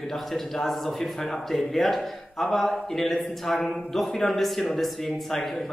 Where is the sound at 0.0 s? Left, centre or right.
Centre.